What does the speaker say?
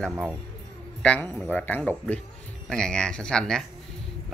Là màu trắng, mình gọi là trắng đục đi, nó ngà ngà xanh xanh nhé.